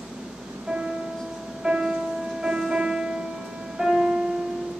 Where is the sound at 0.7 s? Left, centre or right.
Right; by 4.0 s centre.